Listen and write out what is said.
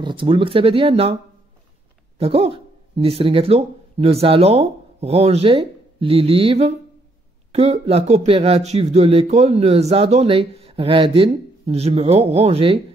نرتبوا المكتبة ديالنا. D'accord. نسرين قالت له nous allons ranger les livres que la coopérative de l'école nous a donné. غادي نجمعوا ranger.